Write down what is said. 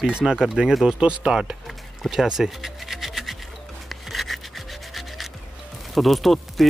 पीसना कर देंगे दोस्तों स्टार्ट, कुछ ऐसे। तो दोस्तों।